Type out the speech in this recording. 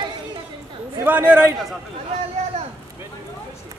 Shiva on your right.